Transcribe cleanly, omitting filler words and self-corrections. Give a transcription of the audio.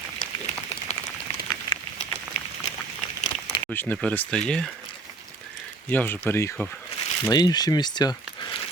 Дощ не перестає. Я вже переїхав на інші місця.